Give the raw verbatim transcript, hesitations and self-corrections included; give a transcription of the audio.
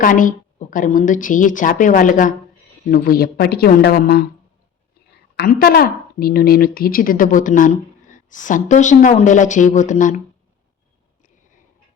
కానీ ఒకరి ముందు చెయ్యి చాపేవాళ్ళుగా నువ్వు ఎప్పటికీ ఉండవమ్మా. అంతలా నిన్ను నేను తీర్చిదిద్దబోతున్నాను, సంతోషంగా ఉండేలా చేయబోతున్నాను.